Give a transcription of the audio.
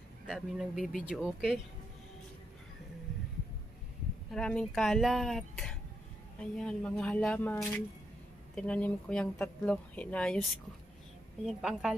Dami nagbibideo, okay. Maraming kalat. Ayan, mga halaman. Tinanim ko yung tatlo. Inayos ko. Ayan pa ang kalat.